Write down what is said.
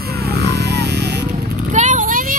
Go, Olivia!